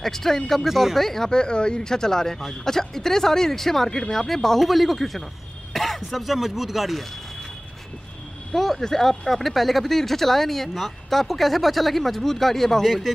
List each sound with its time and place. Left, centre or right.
0.0 s speech: centre
1.3 s speech: left; by 7.0 s centre
8.5 s speech: centre
12.8 s speech: centre